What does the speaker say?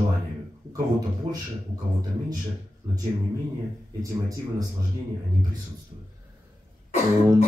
Желаниями. У кого-то больше, у кого-то меньше, но тем не менее эти мотивы наслаждения, они присутствуют. Und